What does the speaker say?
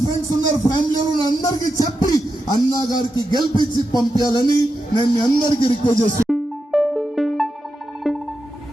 Friends ఉన్నారు, family ఉన్నారు, అందరికీ చెప్పి అన్నా గారికి గెలిపించి పంపించాలని నేను మీ అందరికీ రిక్వెస్ట్ చేస్తున్నాను.